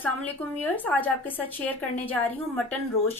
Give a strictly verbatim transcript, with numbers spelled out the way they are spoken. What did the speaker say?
अस्सलाम वालेकुम व्यूअर्स, आज आपके साथ शेयर करने जा रही हूँ मटन रोस्ट।